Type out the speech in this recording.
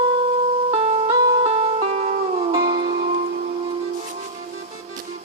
(no speech)